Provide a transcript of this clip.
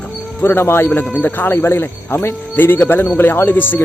பூரணமாய் விளங்கும். இந்த காலை வேளையில ஆமென், தெய்வீக பலன் உங்களை ஆளுகை செய்ய.